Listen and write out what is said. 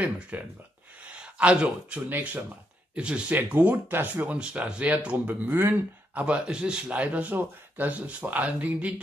Stellen wird. Also zunächst einmal ist es sehr gut, dass wir uns da sehr drum bemühen, aber es ist leider so, dass es vor allen Dingen die